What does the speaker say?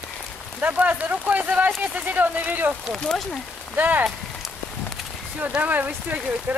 До базы. Рукой возьми за зеленую веревку. Можно? Да. Все, давай, выстегивай.